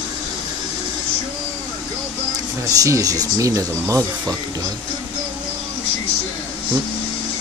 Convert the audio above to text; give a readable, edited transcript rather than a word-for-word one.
Man, she is just mean as a motherfucker, dog.